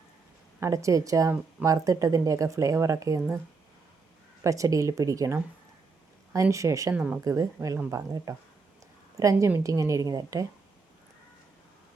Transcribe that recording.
അടച്ച് വെച്ചാൽ വറുത്തിട്ടതിന്റെയൊക്കെ ഫ്ലേവറൊക്കെ ഒന്ന് പച്ചടിയിൽ പിടിക്കണം. അതിന് ശേഷം നമുക്കിത് വിളമ്പാം കേട്ടോ. ഒരു 5 മിനിറ്റ് ഇങ്ങനെ ഇരിക്കട്ടെ.